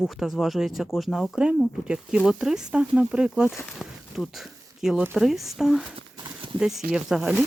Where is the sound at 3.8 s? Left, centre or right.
Centre.